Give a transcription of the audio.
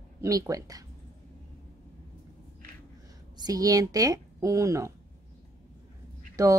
Mi cuenta. Siguiente, 1, 2.